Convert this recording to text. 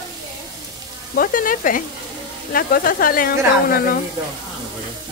¿Vos tenés fe? Las cosas salen aunque uno no.